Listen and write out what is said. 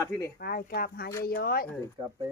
ที่นี่ ไปกลับหายายย้อย กลับไป